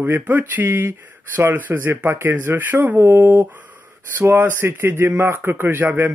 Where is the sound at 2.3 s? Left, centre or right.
Right.